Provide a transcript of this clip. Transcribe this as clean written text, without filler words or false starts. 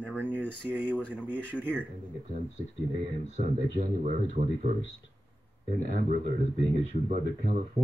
Never knew the CAE was going to be issued here. Ending at 10:16 a.m. Sunday, January 21st. An Amber Alert is being issued by the California.